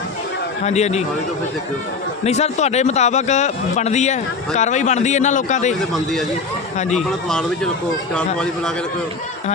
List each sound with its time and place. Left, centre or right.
0.6 s a man's voice: left
2.2 s a man's voice: left
5.9 s speech: centre